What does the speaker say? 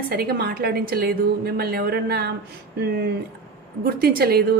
సరిగా మాట్లాడించలేదు, మిమ్మల్ని ఎవరన్నా గుర్తించలేదు.